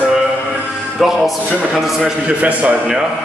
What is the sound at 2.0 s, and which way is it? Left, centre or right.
Speech, centre.